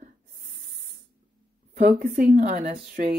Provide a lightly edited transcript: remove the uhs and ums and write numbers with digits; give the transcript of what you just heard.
Focusing on a